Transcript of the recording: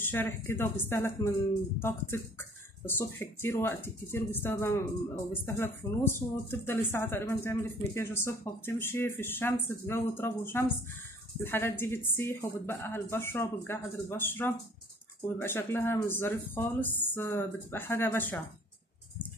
الشارح كده، وبيستهلك من طاقتك الصبح كتير، وقت كتير، وبيستخدم وبيستهلك فلوس، وتفضلي ساعة تقريبا تعملي في مكياج الصبح وبتمشي في الشمس في جو تراب وشمس. الحاجات دي بتسيح وبتبقع البشرة وبتجعد البشرة وبيبقى شكلها مش ظريف خالص، بتبقى حاجة بشعة.